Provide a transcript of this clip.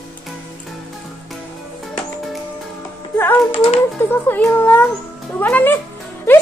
Ya ampun, lipstick aku hilang. Gimana nih?